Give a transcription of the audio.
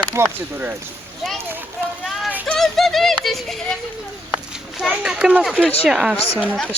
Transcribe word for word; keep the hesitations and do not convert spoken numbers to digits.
Хлопці, до речі. Как она включила? А, все, она.